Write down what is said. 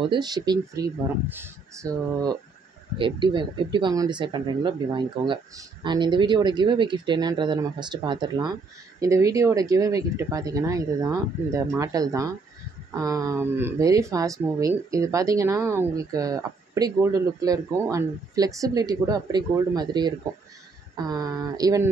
போது shipping free வரும். So எப்படி வாங்கணும்னு டிசைட் பண்ணுறீங்களோ அப்படி வாங்கிக்கோங்க. அண்ட் இந்த வீடியோவோட give away gift என்னன்றதை நம்ம ஃபஸ்ட்டு பார்த்துடலாம். இந்த வீடியோவோட give away gift பார்த்தீங்கன்னா இதுதான், இந்த மாட்டல் தான். Very fast moving. இது பார்த்தீங்கன்னா உங்களுக்கு அப்படி கோல்டு லுக்கில் இருக்கும். அண்ட் ஃப்ளெக்சிபிலிட்டி கூட அப்படி கோல்டு மாதிரியே இருக்கும். ஈவன்.